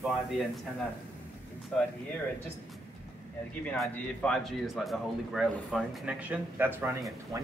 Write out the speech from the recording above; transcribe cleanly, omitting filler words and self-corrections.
By the antenna inside here, and just to give you an idea, 5G is like the holy grail of phone connection. That's running at 20.